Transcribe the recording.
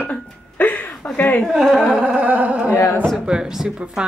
Okay. Yeah, super, super fun.